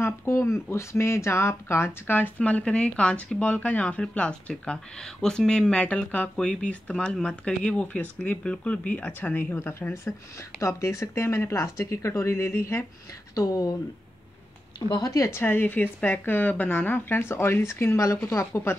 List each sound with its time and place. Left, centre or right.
0.0 s a woman's voice: left
2.1 s speech: left
9.6 s a woman's voice: left
13.3 s speech: left
15.0 s speech: left
15.2 s a woman's voice: left